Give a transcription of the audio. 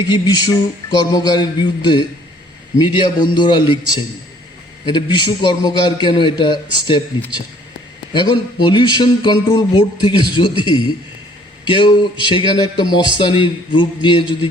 কি বিশু কর্মকারের বিরুদ্ধে মিডিয়া বন্ধুরা লিখছেন, এটা বিশু কর্মকার কেন এটা স্টেপ নিচ্ছে? এখন pollution control board থেকে যদি কেউ সেখানে একটা মস্তানির রূপ নিয়ে যদি।